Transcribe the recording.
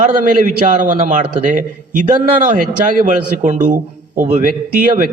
ಮೇಲೆ ವಿಚಾರವನ್ನು ಮಾಡ್ತದೆ. ಇದನ್ನು ನಾವು ಹೆಚ್ಚಾಗಿ ಬಳಸಿಕೊಂಡು ಒಬ್ಬ ವ್ಯಕ್ತಿಯ.